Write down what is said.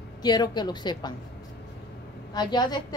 Quiero que lo sepan. Allá de este